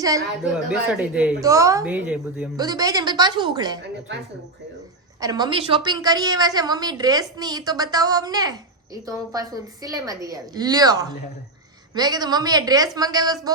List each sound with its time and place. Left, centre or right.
0.7 s a woman's voice: centre
5.2 s a woman's voice: centre